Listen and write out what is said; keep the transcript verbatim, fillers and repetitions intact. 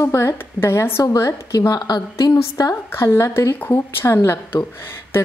सोबत, दह्यासोबत किंवा अगदी नुसता खाल्ला तरी खूप छान लागतो. तर.